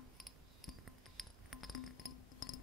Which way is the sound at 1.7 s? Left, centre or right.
Left.